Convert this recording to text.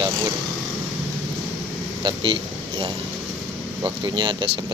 Jamur. Tapi ya waktunya ada sampai.